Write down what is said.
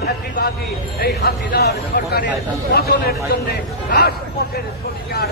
ফ্যাসিবাদী এই হাসিনার সরকারের পতনের জন্য রাজপথের।